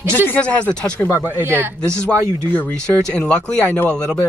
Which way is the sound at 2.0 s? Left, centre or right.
Centre.